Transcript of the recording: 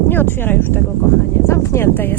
Nie otwieraj już tego, kochanie. Zamknięte jest.